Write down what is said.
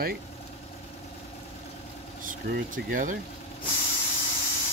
Right. Screw it together.